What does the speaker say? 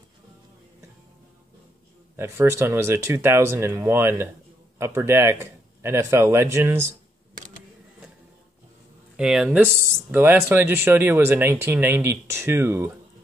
That first one was a 2001 Upper Deck NFL Legends. And this, the last one I just showed you, was a 1992.